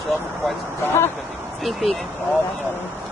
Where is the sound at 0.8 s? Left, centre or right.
Left.